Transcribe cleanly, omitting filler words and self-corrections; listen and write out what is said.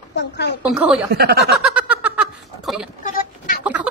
ពងខូច ពងខូច។